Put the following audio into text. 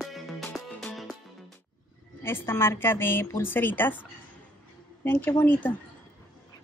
Esta marca de pulseritas. Vean qué bonito.